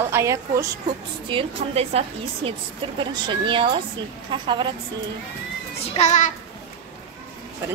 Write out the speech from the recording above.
Ал, Аякош, көк түстен қандай зат есіңе түсіп тұр бірінші? Не аласың? Қаяққа баратсың? Шоколад.